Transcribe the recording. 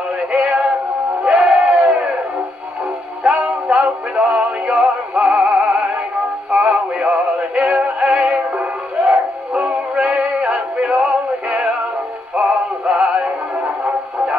Here? Yes! Shout out with all your might. Are we all here, eh? Hooray, and we're all here. All right.